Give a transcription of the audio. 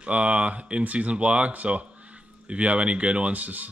in-season vlog. So if you have any good ones, just